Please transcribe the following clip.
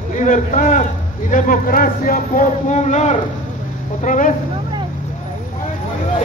Libertad y democracia popular. ¿Otra vez?